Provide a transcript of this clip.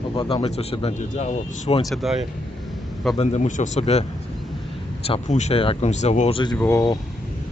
Pobadamy, co się będzie działo. Słońce daje. Chyba będę musiał sobie czapusię jakąś założyć, bo